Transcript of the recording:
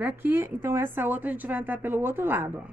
Aqui, então, essa outra a gente vai entrar pelo outro lado, ó.